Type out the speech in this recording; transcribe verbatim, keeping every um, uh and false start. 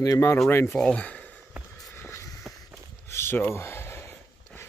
The amount of rainfall. So.